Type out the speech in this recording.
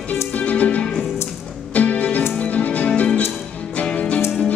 (no speech)